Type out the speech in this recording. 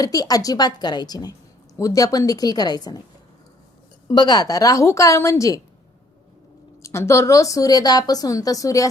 ती अजिबात करायची नाही, उद्यापन देखील करायचं नाही. बघा आता राहू काळ म्हणजे दररोज सूर्योदयापासून तर.